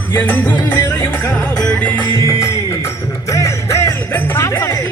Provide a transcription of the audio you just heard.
எங்கும் நிறையும் காவடி. வேல் வேல் வெற்றி வேல்.